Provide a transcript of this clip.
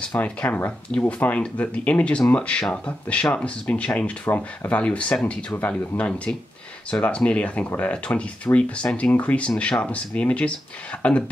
S5 camera, you will find that the images are much sharper. The sharpness has been changed from a value of 70 to a value of 90. So that's nearly, I think, what, a 23% increase in the sharpness of the images. And the